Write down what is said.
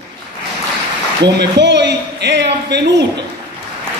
Come poi è avvenuto.